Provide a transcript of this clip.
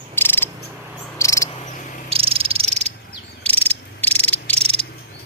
(no speech)